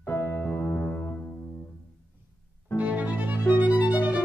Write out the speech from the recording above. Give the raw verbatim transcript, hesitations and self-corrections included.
(no speech)